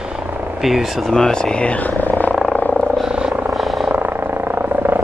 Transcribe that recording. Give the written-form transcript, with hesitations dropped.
Views of the Mersey here.